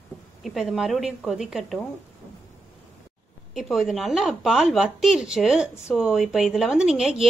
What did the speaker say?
இப்போ இது மறுபடியும் கொதிக்கட்டும். இப்போ இது நல்லா பால் வத்திருச்சு. ஸோ இப்போ இதில் வந்து நீங்கள்